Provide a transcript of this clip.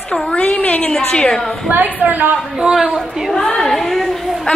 Screaming in the cheer. Legs are not real. Oh, I love you.